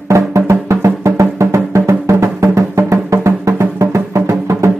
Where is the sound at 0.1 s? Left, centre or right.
Right.